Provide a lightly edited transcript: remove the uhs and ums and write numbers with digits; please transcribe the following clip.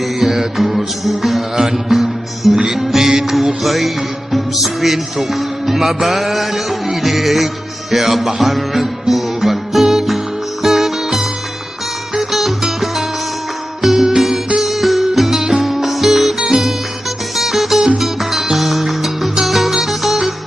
يا صبيان اللي اديته خيط وسفينته ما بالو إليك يا بحر الطوفان.